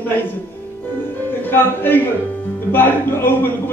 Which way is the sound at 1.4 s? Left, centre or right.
Left.